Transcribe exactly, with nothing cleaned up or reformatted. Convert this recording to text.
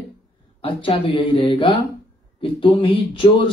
अच्छा तो यही रहेगा कि तुम ही जोर।